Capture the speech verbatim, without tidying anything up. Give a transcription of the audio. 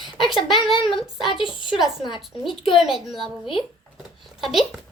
Arkadaşlar, ben dayanamadım. Sadece şurasını açtım. Hiç görmedim Labubu'yu. Tabi.